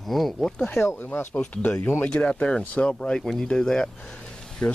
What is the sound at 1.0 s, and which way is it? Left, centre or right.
Speech, left.